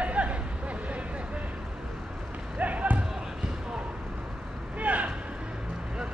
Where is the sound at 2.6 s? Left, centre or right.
Right.